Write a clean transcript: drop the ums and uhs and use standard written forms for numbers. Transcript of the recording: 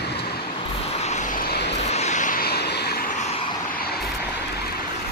(no speech)